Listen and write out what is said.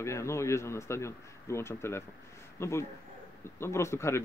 No jeżdżam na stadion, wyłączam telefon. No bo no po prostu kary.